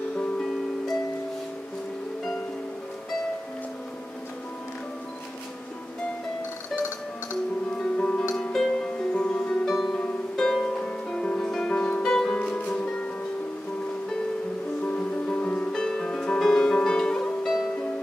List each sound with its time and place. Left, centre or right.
7.8 s music: centre
9.7 s music: centre
14.8 s music: centre
15.7 s music: centre